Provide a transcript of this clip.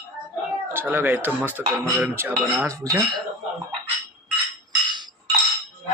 ચલો ગાઈસ, તો મસ્ત ગરમા ગરમ ચા બનાવે પૂજા.